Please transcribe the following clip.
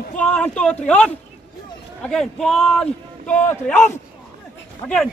One, two, three, up. Again, one, two, three, up. Again.